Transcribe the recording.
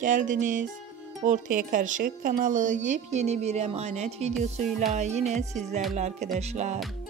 Geldiniz. Ortaya Karışık kanalı yepyeni bir emanet videosuyla yine sizlerle arkadaşlar.